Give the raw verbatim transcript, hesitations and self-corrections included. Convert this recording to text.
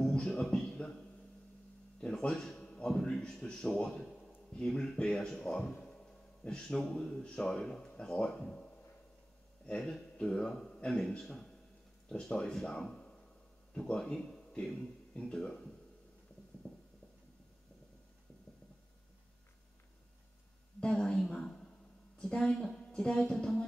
Huse og biler. Den rødt oplyste sorte himmel bæres oppe af snoede søjler af røg. Alle døre er mennesker, der står i flammer. Du går ind gennem en dør. だが今、時代の時代ととも。